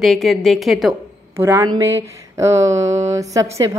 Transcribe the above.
देखे तो पुराण में सबसे।